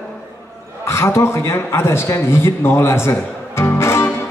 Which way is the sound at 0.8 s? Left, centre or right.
Left.